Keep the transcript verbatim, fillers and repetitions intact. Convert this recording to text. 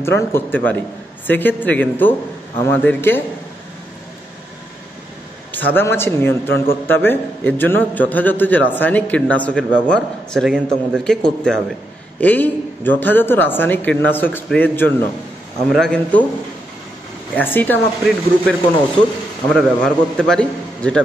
নিয়ন্ত্রণ করতে পারি। সেক্ষেত্রে কিন্তু আমাদেরকে সাদামাছির নিয়ন্ত্রণ করতে হবে। এর জন্য যথাযথ যে রাসায়নিক কীটনাশকের ব্যবহার সেটা কিন্তু আমাদেরকে করতে হবে। এই যথাযথ রাসায়নিক কীটনাশক স্প্রের জন্য আমরা কিন্তু অ্যাসিটামাপ্রিড গ্রুপের কোনো ওষুধ আমরা ব্যবহার করতে পারি, যেটা।